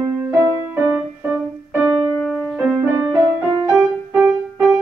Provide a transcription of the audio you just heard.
(no speech)